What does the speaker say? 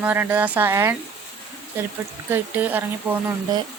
പറയുന്നത്. ആ സയൻ ചെരുപ്പൊക്കെ ഇട്ട് ഇറങ്ങി പോകുന്നുണ്ട്.